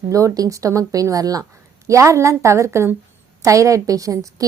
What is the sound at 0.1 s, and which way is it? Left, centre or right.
A woman's voice, right.